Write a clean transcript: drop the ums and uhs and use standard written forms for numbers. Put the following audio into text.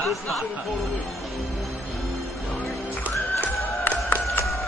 Christensen and Podolise.